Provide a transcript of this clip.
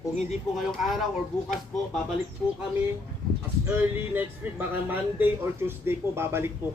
Kung hindi po ngayong araw or bukas po, babalik po kami as early next week, baka Monday or Tuesday po, babalik po.